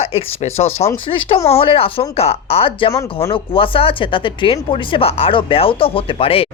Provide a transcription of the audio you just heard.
এক্সপ্রেসও। সংশ্লিষ্ট মহলের আশঙ্কা, আজ যেমন ঘন কুয়াশা আছে, তাতে ট্রেন পরিষেবা আরও ব্যাহত হতে পারে।